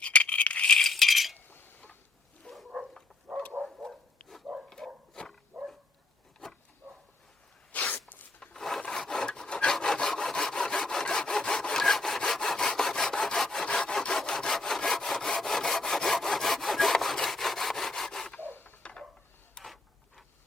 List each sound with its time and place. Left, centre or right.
0.0 s a sound: left; by 1.4 s centre
1.5 s a sound: left
3.5 s dog: right
4.2 s dog: centre
5.5 s dog: centre
7.7 s sneeze: left
8.4 s filing: centre
8.9 s rub: centre
9.7 s sawing: centre
18.3 s printer: left
18.8 s a sound: centre
19.6 s a sound: centre